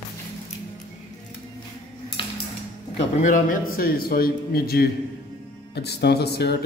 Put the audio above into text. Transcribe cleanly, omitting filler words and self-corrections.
Aqui, ó, primeiramente vocês vai medir a distância certa.